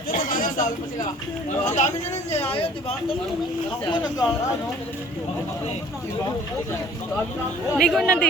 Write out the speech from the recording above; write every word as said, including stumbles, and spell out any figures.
Ang dami na niyaya, di ba? Ako ba nag ano? Ligo na dito.